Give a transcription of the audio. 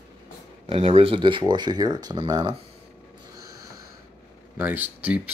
And there is a dishwasher here. It's an Amana. Nice deep